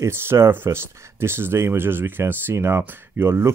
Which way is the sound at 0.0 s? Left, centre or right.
Right.